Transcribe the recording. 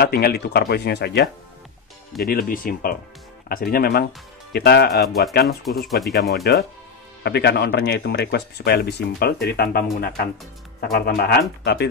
Tinggal ditukar posisinya saja, jadi lebih simple. Aslinya memang kita buatkan khusus buat 3 mode, tapi karena ownernya itu merequest supaya lebih simple, jadi tanpa menggunakan saklar tambahan, tapi